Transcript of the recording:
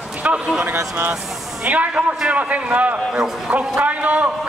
一つお願いします。意外かもしれませんが、国会の。